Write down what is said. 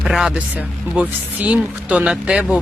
Радуйся, бо всім, хто на тебе.